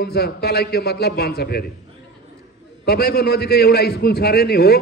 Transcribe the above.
हुन्छ, तँलाई के मतलब भन्छ। फेरि तपाईँको नजिकै एउटा स्कुल छ अरे नि, हो।